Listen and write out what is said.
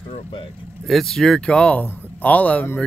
Throw it back. It's your call. All of them are.